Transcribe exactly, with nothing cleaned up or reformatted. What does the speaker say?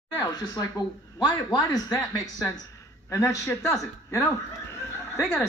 I was just like, well, why, why does that make sense and that shit doesn't, you know? They got a